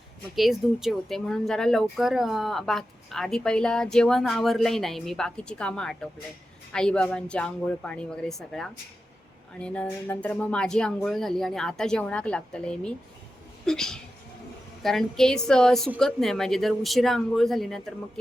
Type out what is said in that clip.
मग केस धुवचे होते म्हणून जरा लवकर आधी पहिला जेवण आवरलंही नाही मी, बाकीची कामं आटोपलंय, आईबाबांची आंघोळ पाणी वगैरे सगळा. आणि नंतर मग माझी आंघोळ झाली आणि आता जेवणाक लागतलंय मी, कारण केस सुकत नाही माझे. जर उशिरा आंघोळ झाली ना तर मग.